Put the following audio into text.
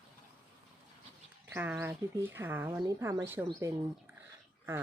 ค่ะพี่ๆค่ะวันนี้พามาชมเป็น